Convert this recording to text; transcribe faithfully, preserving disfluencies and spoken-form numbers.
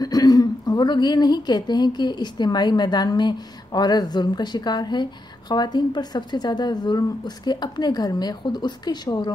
वो लोग ये नहीं कहते हैं कि इज्तिमाई मैदान में औरत जुल्म का शिकार है। ख़वातीन पर सबसे ज़्यादा जुल्म उसके अपने घर में ख़ुद उसके शौहरों।